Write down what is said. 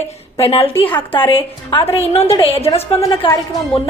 Penalty ಹಾಕ್ತಾರೆ. ಆದರೆ ಇನ್ನೊಂದೆಡೆ ಜನಸ್ಪಂದನ ಕಾರ್ಯಕ್ರಮ ಮುನ್ನ.